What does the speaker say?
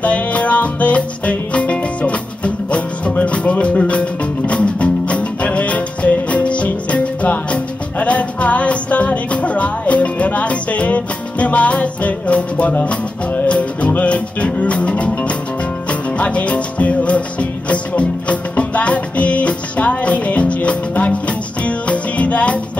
There on the station, so on some blue. And it said she said bye, and then I started crying, and I said to myself, what am I gonna do? I can still see the smoke from that big shiny engine. I can still see that.